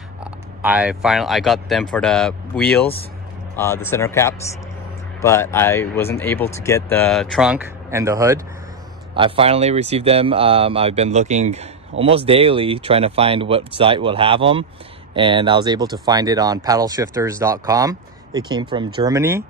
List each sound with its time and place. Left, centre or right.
0.2 s speech: centre